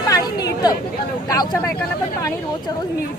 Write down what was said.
पाणी मिळतं, गावच्या बायकांना पण पाणी रोजच्या रोज मिळतं.